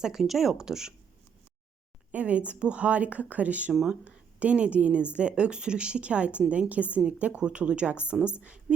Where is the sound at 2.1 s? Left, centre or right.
Right.